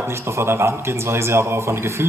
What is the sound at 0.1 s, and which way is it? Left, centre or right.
Speech, right.